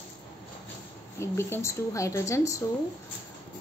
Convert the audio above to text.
It becomes 2 hydrogen. So